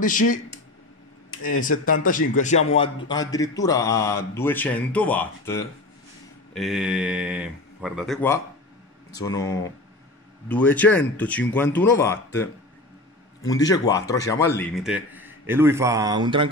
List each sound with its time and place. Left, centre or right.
0.0 s speech: left
1.4 s a man's voice: left
10.5 s a man's voice: centre
13.5 s a man's voice: centre